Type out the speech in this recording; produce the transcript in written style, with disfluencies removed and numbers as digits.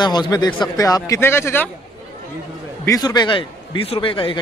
House में देख सकते हैं आप। कितने का चाचा? 20 रुपए का एक, 20 रुपए का एक।